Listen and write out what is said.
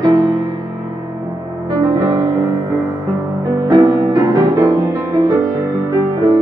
(no speech)